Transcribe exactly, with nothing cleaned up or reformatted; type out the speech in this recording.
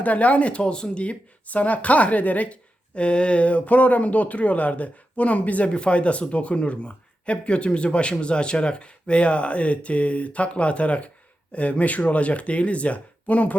Da lanet olsun deyip sana kahrederek e, programında oturuyorlardı. Bunun bize bir faydası dokunur mu? Hep götümüzü başımızı açarak veya e, te- takla atarak e, meşhur olacak değiliz ya. Bunun